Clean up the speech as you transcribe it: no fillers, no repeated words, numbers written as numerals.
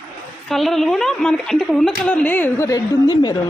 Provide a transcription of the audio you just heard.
కలర్లు కూడా మనకి అంటే ఇక్కడ ఉన్న కలర్లే, ఇదిగో రెడ్ ఉంది, మెరూన్.